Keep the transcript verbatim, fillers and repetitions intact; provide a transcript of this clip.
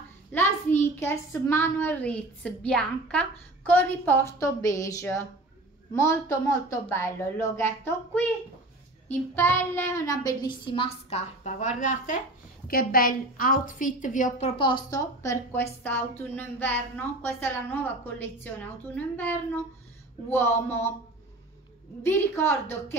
La sneakers Manuel Ritz bianca con riporto beige, molto molto bello, il loghetto qui in pelle, una bellissima scarpa. Guardate che bel outfit vi ho proposto per questa autunno inverno. Questa è la nuova collezione autunno inverno uomo. Vi ricordo che